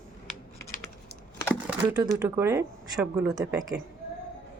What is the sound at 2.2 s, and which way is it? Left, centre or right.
Speech, centre.